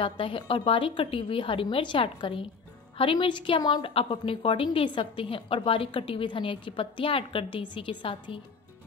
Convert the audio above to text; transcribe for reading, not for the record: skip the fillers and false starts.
जाता है और बारीक कटी हुई हरी मिर्च ऐड करें। हरी मिर्च की अमाउंट आप अपने अकॉर्डिंग ले सकते हैं और बारीक कटी हुई धनिया की पत्तियां ऐड कर दें इसी के साथ ही।